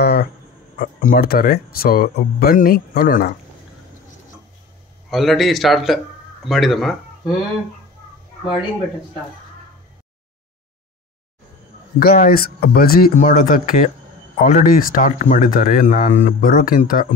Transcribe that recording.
ಮಾಡ್ತಾರೆ. ಸೊ ಬನ್ನಿ ನೋಡೋಣ. Already start ಮಾಡಿದಮ್ಮ? ಮಾಡಿನ ಬೇಟ ಸ್ಟಾರ್ಟ್. ಗಾಯ್ಸ್, ಬಜಿ ಮಾಡೋದಕ್ಕೆ ಆಲ್ರೆಡಿ ಸ್ಟಾರ್ಟ್ ಮಾಡಿದ್ದಾರೆ. ನಾನು ಬರೋಕ್ಕಿಂತ.